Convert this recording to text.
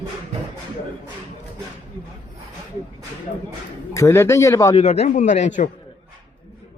Köylerden gelip alıyorlar değil mi bunları en çok?